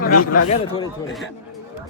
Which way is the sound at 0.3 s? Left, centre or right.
Left.